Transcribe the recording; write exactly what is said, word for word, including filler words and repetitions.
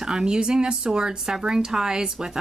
I'm using the sword, severing ties with